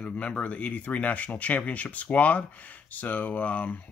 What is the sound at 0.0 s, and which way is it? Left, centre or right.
Speech, left.